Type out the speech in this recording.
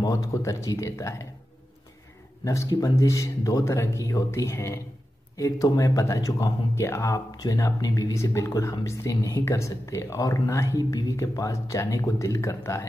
मौत को तरजीह देता है। नफ्स की बंदिश दो तरह की होती हैं। एक तो मैं बता चुका हूँ कि आप जो है ना अपनी बीवी से बिल्कुल हमबिस्तरी नहीं कर सकते और ना ही बीवी के पास जाने को दिल करता है।